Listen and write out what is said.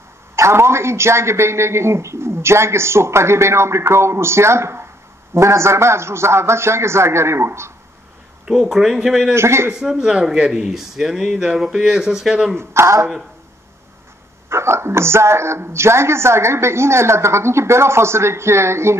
تمام این جنگ صحبتی بین آمریکا و روسیه هم به نظر من از روز اول جنگ زرگری بود. تو اوکراین که به این رسیدم زرگری است، یعنی در واقع یه احساس کردم جنگ زرگری به این علت، بخاطر اینکه بلا فاصله که این.